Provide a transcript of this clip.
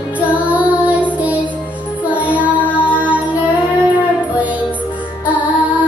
Rejoices, for yonder breaks.